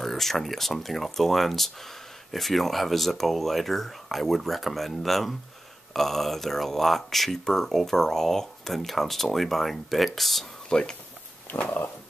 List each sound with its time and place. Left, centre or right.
0.0 s speech: centre
10.7 s speech: centre
11.5 s a sound: left